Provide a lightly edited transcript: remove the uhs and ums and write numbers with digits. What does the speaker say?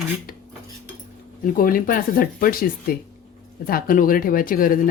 मीठ. आणि कोळीम पण असं झटपट शिजते, झाकण वगैरे ठेवायची गरज नाही.